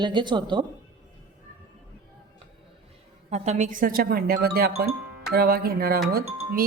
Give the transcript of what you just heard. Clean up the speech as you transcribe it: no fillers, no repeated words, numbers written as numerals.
लगेच होतो. आता मिक्सरच्या भांड्यामध्ये आपण रवा घेणार आहोत. मी